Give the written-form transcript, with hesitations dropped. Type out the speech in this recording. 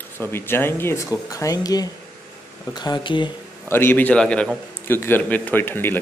तो अभी जाएंगे, इसको खाएंगे और खा के, और ये भी जला के रखा हूँ क्योंकि घर में थोड़ी ठंडी लग।